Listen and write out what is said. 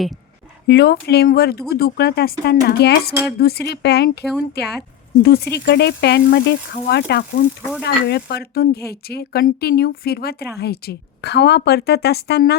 Low फ्लेमवर दूध उकळत असताना गॅसवर दुसरी पॅन ठेवून त्यात दुसरीकडे पॅनमध्ये खवा टाकून थोडा वेळ परतून घ्यायचे. कंटिन्यू फिरवत राहायचे. खवा परतत असताना.